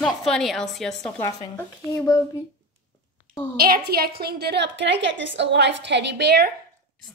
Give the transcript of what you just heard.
Not funny, Elsia. Stop laughing. Okay, Bobby. Auntie, I cleaned it up. Can I get this alive teddy bear?